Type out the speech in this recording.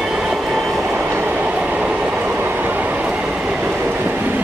(no speech)